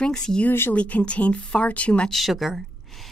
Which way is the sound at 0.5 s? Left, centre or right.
Left.